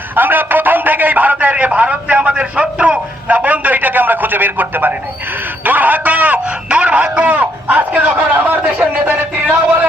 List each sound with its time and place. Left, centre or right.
0.2 s a man's voice: right